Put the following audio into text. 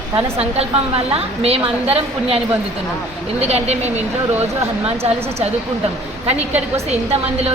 తన సంకల్పం వల్ల మేమందరం పుణ్యాన్ని పొందుతున్నాం. ఎందుకంటే మేము ఇంట్లో రోజు హనుమాన్ చాలీసా చదువుకుంటాం, కానీ ఇక్కడికి వస్తే ఇంతమందిలో.